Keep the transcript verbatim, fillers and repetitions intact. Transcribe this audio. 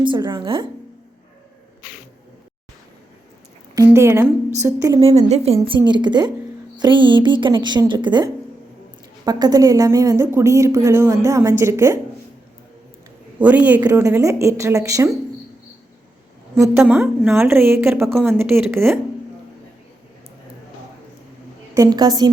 சொல்கிறாங்க. இந்த இடம் சுற்றிலுமே வந்து ஃபென்சிங் இருக்குது. Free EB connection இருக்குது. பக்கத்தில் எல்லாமே வந்து குடியிருப்புகளும் வந்து அமைஞ்சிருக்கு. ஒரு ஏக்கரோட விலை எட்டரை லட்சம். மொத்தமாக நாலரை ஏக்கர் பக்கம் வந்துட்டு இருக்குது. தென்காசி.